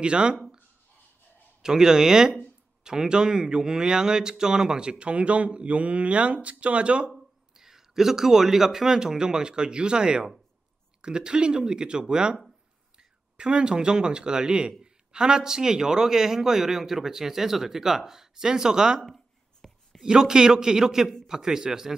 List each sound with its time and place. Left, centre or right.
0.0 s a man's voice: right
1.6 s a man's voice: centre
7.5 s a man's voice: centre
13.4 s a man's voice: right
19.0 s a sound: centre
20.0 s a man's voice: centre